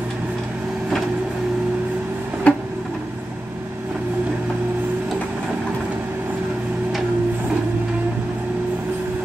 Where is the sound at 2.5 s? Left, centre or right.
Left.